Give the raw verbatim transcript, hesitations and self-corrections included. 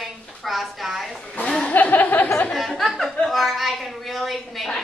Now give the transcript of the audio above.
Crossed eyes. Look at that. Or I can really make